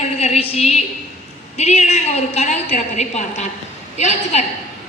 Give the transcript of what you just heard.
ரிஷி திடீரென அங்கே ஒரு கதவு திறப்பதை பார்த்தான். யோசிச்சு பாரு.